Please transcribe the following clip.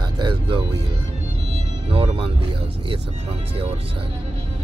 Tehát ez Deauville, Normandia, az Észak-Franciaország.